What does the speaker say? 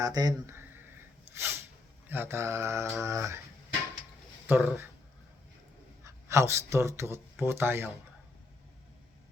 Natin. At tour, house tour po tayo.